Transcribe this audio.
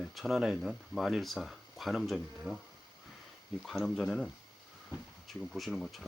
천안에 있는 만일사 관음전인데요. 이 관음전에는 지금 보시는 것처럼